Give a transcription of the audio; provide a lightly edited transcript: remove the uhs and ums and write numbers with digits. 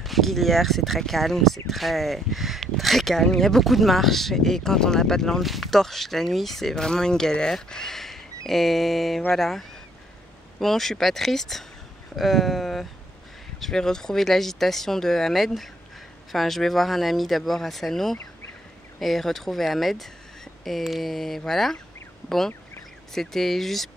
Guillières, c'est très calme, c'est très très calme. Il y a beaucoup de marches et quand on n'a pas de lampe torche la nuit, c'est vraiment une galère. Et voilà. Bon, je suis pas triste. Je vais retrouver l'agitation de Ahmed. Enfin, je vais voir un ami d'abord à Sano et retrouver Ahmed. Et voilà. Bon, c'était juste.